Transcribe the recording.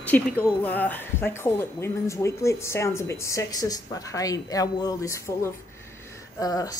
Typical, they call it Women's Weekly. It sounds a bit sexist, but hey, our world is full of